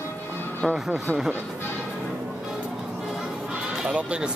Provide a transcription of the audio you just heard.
I don't think it's